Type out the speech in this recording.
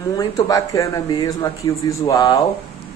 Muito bacana mesmo aqui o visual.